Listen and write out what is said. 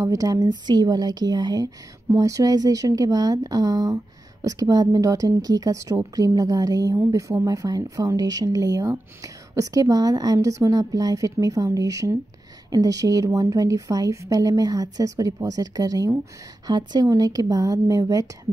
Vitamin C वाला किया है। मॉइस्चराइजेशन के बाद उसके बाद मैं डॉट एंड की का स्ट्रोब क्रीम लगा रही हूँ before my foundation layer. उसके बाद I am just gonna apply Fit Me foundation in the shade 125। पहले मैं हाथ से इसको डिपॉजिट कर रही हूँ। हाथ से होने के बाद मैं वेट।